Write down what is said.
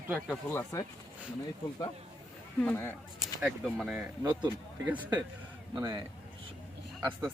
একটা ফুল আছে, মানে এই ফুলটা মানে একদম মানে নতুন, ঠিক আছে, মানে আস্তে।